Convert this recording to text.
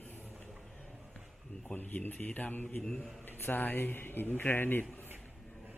คนหินสีดำหินทราย หินแกรนิต